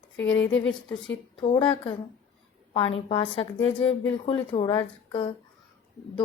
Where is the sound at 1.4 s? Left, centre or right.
Left.